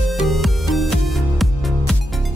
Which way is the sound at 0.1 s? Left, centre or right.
Centre.